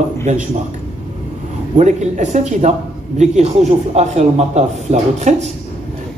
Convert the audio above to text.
Benchmark. ولكن الأساتذة اللي كيخرجوا في آخر المطاف في la retraite.